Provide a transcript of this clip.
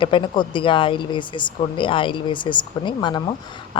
పైన కొద్దిగా ఆయిల్ వేసేసుకోండి. ఆయిల్ వేసేసుకొని మనము.